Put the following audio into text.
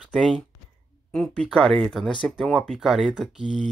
Tem um picareta, né? Sempre tem uma picareta que